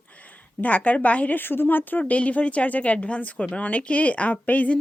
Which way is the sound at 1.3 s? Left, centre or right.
Left.